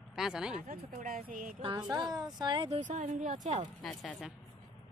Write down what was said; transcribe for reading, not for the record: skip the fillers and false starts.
500 ନାଇଁ? ଛୋଟ ଗୁଡ଼ା ସେଇ ହେଇଥିବ। 500, 100, 200 ଏମିତି ଅଛି ଆଉ। ଆଚ୍ଛା।